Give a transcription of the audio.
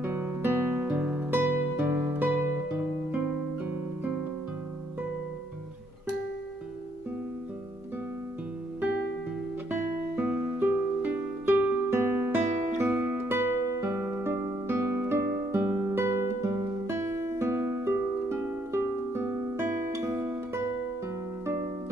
(no speech)